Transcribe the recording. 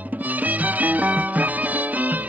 (no speech)